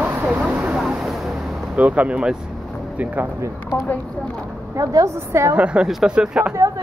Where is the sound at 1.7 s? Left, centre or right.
Right.